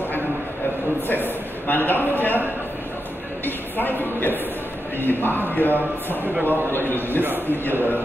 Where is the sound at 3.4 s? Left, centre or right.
Left.